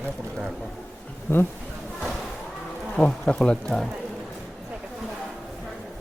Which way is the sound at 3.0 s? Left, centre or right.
Centre.